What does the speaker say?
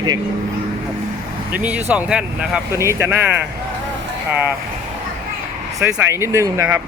เทค จะมีอยู่สองแท่นนะครับ ตัวนี้จะหน้า ใสๆนิดนึงนะครับ